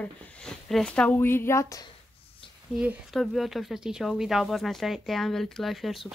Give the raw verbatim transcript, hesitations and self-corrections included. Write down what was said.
Restaurirati. I to bi bilo to što se tiče ovog videa, obavezno stavite jedan veliki like, share, subscribe.